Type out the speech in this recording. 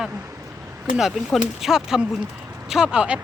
คือหน่อยเป็นคนชอบทำบุญชอบเอาแอป